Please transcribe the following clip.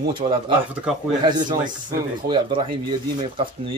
نموتوا على هذا. الله يحفظك أخويا. والحاجة اللي تنوصل خويا عبد الرحيم هي ديما يبقى في التنمية.